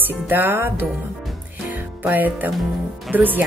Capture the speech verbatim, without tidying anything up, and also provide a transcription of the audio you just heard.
Всегда дома. Поэтому, друзья,